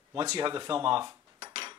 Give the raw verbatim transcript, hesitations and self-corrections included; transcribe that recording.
Once you have the film off,